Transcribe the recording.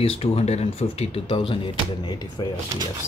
Is 250 to 1885 RPFs.